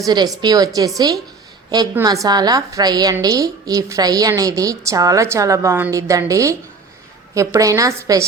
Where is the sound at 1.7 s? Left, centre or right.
Centre.